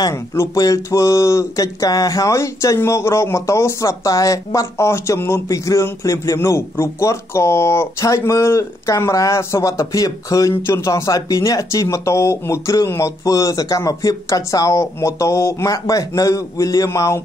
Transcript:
ង។ លុះពេលធ្វើកិច្ចការហើយចេញមករកម៉ូតូ ស្រាប់តែបាត់អស់ចំនួន2គ្រឿងភ្លាមៗនោះ។ រូបគាត់ក៏ឆែកមើលកាមេរ៉ាសុវត្ថិភាព ឃើញជនសង្ស័យ2នាក់ជិះម៉ូតូមួយគ្រឿងមកធ្វើសកម្មភាពកាច់សោម៉ូតូម៉ាកបេះនៅវេលាម៉ោង